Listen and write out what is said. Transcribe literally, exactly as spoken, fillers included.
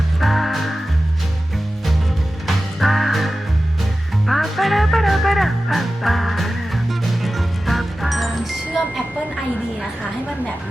กำลังเชื่อม Apple ไอ ดี นะคะ ให้มันแบบ